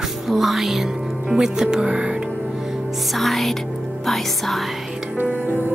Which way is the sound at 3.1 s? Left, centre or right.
Centre.